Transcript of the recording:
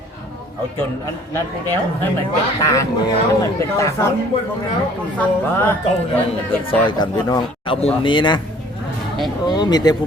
เอาจนอันนั้นผู้แล้วให้มันเป็นตาให้มันเป็นตา เดินซอยกันพี่น้อง เอามุมนี้นะ โอ้มีแต่ผู้